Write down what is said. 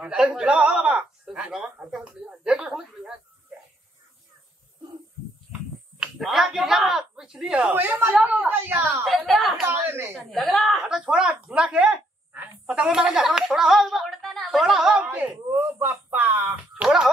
झुलावा हो बाबा, झुलावा हल्का सा देख लो समझ लिया। क्या गिर गया पिछली है। तू ही मत गिर जाइया में। लगला। अरे छोड़ा झूला के पतंग मारा जा, छोड़ा हो। छोड़ता ना। छोड़ा हो के। ओ बापा। छोड़ा हो।